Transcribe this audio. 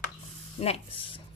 Next.